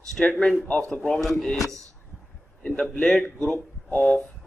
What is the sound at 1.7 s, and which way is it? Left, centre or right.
Speech, right.